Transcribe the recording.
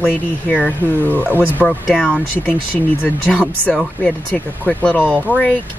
Lady here who was broke down. She thinks she needs a jump, so we had to take a quick little break.